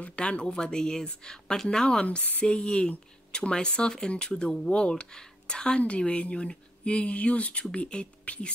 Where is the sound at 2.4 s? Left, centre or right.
Centre.